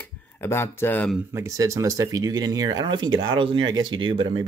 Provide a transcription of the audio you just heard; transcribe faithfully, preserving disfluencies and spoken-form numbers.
about, um, like I said, some of the stuff you do get in here. I don't know if you can get autos in here. I guess you do, but maybe.